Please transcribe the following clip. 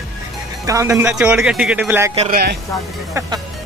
काम धंधा छोड़ के टिकट ब्लैक कर रहा है।